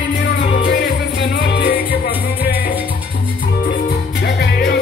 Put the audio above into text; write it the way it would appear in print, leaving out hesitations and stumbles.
Vinieron las mujeres esta noche, ¿qué pasó, hombre? Ya que le dieron.